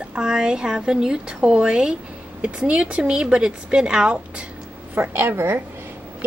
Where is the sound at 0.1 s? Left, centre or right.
Centre.